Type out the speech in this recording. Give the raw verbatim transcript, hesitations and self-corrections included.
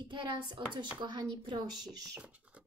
I teraz o coś, kochani, prosisz.